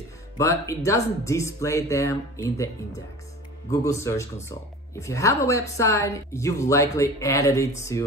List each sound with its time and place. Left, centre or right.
0.4 s speech: centre
3.7 s speech: centre